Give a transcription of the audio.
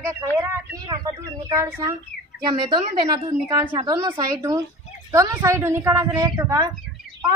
आगे खाई रहा खीर आपां दूध निकालस्यां, या मैं दोनों बेना दूध निकालस्यां, दोनों साइड हूँ, दोनों साइड हूँ निकालां जणे एक तो का।